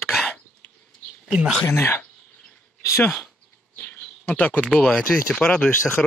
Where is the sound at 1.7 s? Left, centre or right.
Left.